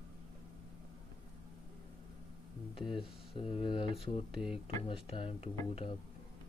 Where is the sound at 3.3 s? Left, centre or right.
Left.